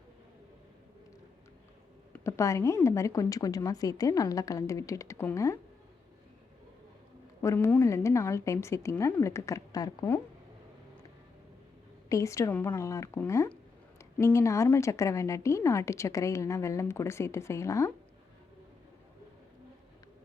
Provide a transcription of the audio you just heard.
இப்போ பாருங்கள், இந்த மாதிரி கொஞ்சம் கொஞ்சமாக சேர்த்து நல்லா கலந்து விட்டு எடுத்துக்கோங்க. ஒரு 3லேருந்து 4 டைம் சேர்த்திங்கன்னா நம்மளுக்கு கரெக்டாக இருக்கும். டேஸ்ட்டு ரொம்ப நல்லாயிருக்குங்க. நீங்கள் நார்மல் சர்க்கரை வேண்டாட்டி நாட்டு சர்க்கரை இல்லைன்னா வெல்லம் கூட சேர்த்து செய்யலாம்.